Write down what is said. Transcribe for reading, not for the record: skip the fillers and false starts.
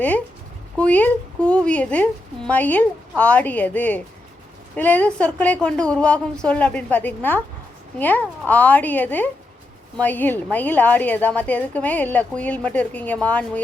குயில் கூவியது, மயில் ஆடியது. இதில் எது சொற்களை கொண்டு உருவாகும் சொல் அப்படின்னு பார்த்தீங்கன்னா இங்கே ஆடியது மயில், மயில் ஆடியதா, மற்ற எதுக்குமே இல்லை. குயில் மட்டும் இருக்கு இங்கே, மான் முயல்.